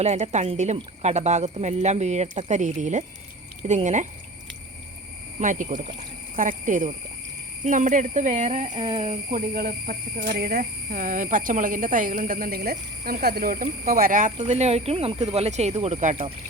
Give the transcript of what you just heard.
അതിന്റെ തണ്ടിലും കടഭാഗത്തും എല്ലാം വീഴത്തക്ക രീതിയിൽ ഇതിങ്ങനെ മാറ്റി കൊടുക്കുക, കറക്റ്റ് ചെയ്ത് കൊടുക്കുക. നമ്മുടെ അടുത്ത് വേറെ കൊടികൾ, പച്ചക്കറിയുടെ പച്ചമുളകിന്റെ തൈകളുണ്ടെന്നുണ്ടെങ്കിൽ നമുക്കതിലോട്ടും ഇപ്പോൾ വരാത്തതിലേക്കും നമുക്കിതുപോലെ ചെയ്ത് കൊടുക്കാം കേട്ടോ.